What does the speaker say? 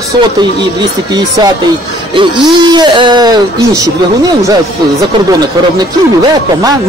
200 і 250, і інші двигуни вже закордонних виробників, Івеко, МАН.